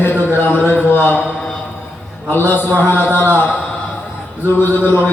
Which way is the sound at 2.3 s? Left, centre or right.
Left.